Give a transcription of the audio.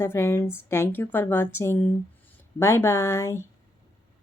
Friends, thank you for watching. Bye bye.